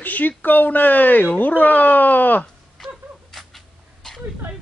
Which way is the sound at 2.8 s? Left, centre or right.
Centre.